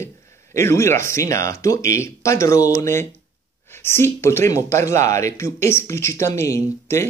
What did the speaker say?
e lui raffinato e padrone. Sì, potremmo parlare più esplicitamente.